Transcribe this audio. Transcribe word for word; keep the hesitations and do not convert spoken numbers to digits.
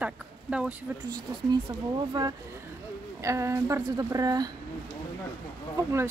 Tak, dało się wyczuć, że to jest mięso wołowe. E, bardzo dobre. W ogóle.